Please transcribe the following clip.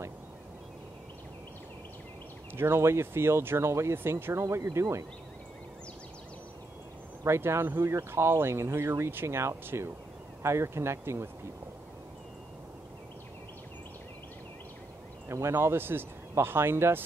Journal what you feel, journal what you think, journal what you're doing. Write down who you're calling and who you're reaching out to, how you're connecting with people. And when all this is behind us,